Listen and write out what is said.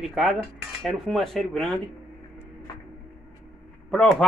De casa, era um fumaceiro grande. Provável.